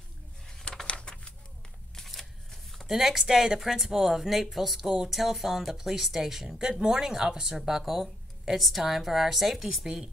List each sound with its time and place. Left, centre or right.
0.5 s a sound: centre
2.0 s shuffling cards: centre
2.9 s speech: centre